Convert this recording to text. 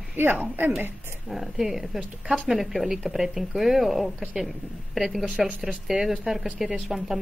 Já, einmitt. Því, þú veist, karlmenn upplifa líka breytingu og kannski breytingu á sjálfstrausti, þú veist, það eru kannski risvandamál.